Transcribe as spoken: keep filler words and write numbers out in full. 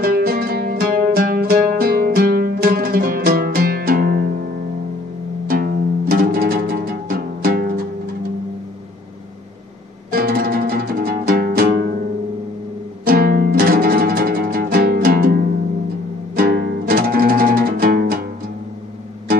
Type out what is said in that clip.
(no speech)